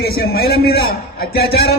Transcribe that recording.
చేసే మహిళ మీద అత్యాచారం.